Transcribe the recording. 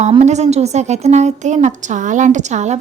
Combination చూసాకైతే నాకు చాలా అంటే చాలా.